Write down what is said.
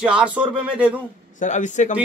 400 रुपए में दे दूं। सर अब इससे कम।